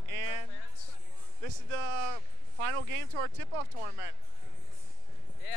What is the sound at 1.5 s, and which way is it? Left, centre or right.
Speech, right.